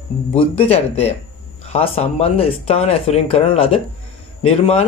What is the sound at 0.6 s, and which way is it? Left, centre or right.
Speech, centre.